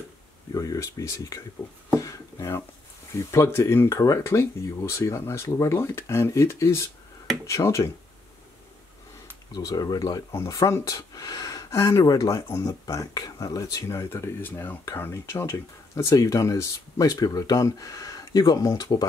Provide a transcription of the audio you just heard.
your USB-C cable. Now, if you plugged it in correctly, you will see that nice little red light, and it is charging. There's also a red light on the front and a red light on the back. That lets you know that it is now currently charging. Let's say you've done as most people have done, you've got multiple